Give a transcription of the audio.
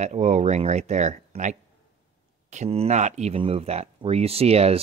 That oil ring right there, and I cannot even move that. Where you see as